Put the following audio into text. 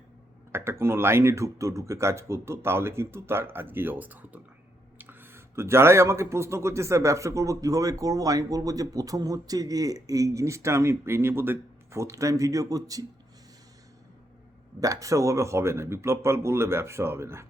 একটা কোনো লাইনে ঢুকতো, ঢুকে কাজ করতো, তাহলে কিন্তু তার আজকে এই অবস্থা হতো না। তো যারাই আমাকে প্রশ্ন করছে স্যার ব্যবসা করবো কীভাবে করবো, আমি বলবো যে প্রথম হচ্ছে যে এই জিনিসটা আমি এই নিয়ে বোধহয় fourth time video করছি। ব্যবসা ওভাবে হবে না, বিপ্লব পাল বললে ব্যবসা হবে না।